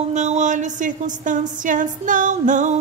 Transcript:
Não olho circunstâncias, não, não.